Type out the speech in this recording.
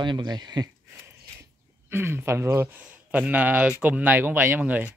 Nha mọi người. Phần cùm này cũng vậy nha mọi người.